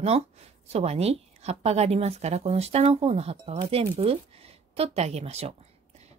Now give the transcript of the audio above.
のそばに葉っぱがありますから、この下の方の葉っぱは全部取ってあげましょう。